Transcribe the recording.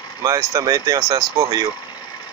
Mas também tem acesso por rio.